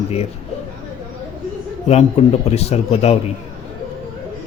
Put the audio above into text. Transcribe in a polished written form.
मंदिर, रामकुंड परिसर, गोदावरी.